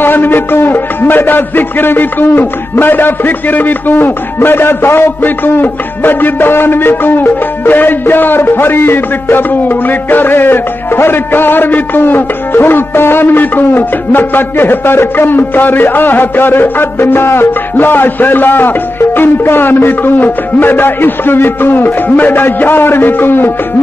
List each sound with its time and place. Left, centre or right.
0.0 s a man's voice: left